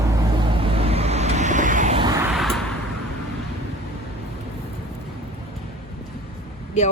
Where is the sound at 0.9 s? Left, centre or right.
Centre.